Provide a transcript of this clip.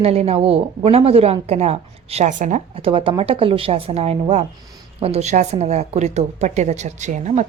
ನಲ್ಲಿ ನಾವು ಗುಣಮಧುರಾಂಕನ ಶಾಸನ ಅಥವಾ ತಮಟಕಲ್ಲು ಶಾಸನ ಎನ್ನುವ ಒಂದು ಶಾಸನದ ಕುರಿತು ಪಠ್ಯದ ಚರ್ಚೆಯನ್ನು.